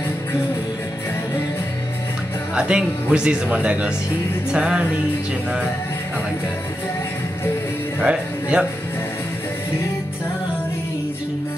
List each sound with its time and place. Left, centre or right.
2.5 s speech: centre
8.0 s speech: centre